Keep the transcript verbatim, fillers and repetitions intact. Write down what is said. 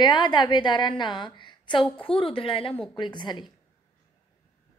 सगळ्या दावेदारांना चौखूर उधळायला मोकळीक झाली.